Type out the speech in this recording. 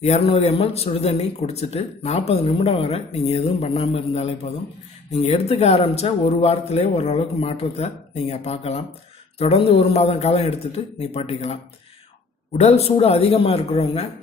200 ml சுடுதண்ணி குடிச்சிட்டு 40 நிமிடம் வரை நீங்கள் எதுவும் பண்ணாமல் இருந்தாலே போதும். நீங்கள் எடுத்துக்க ஆரம்பித்தா ஒரு வாரத்திலே ஓரளவுக்கு மாற்றத்தை நீங்கள் பார்க்கலாம். தொடர்ந்து ஒரு மாதம் காலம் எடுத்துகிட்டு நிப்பாட்டிக்கலாம். உடல் சூடு அதிகமாக இருக்கிறவங்க.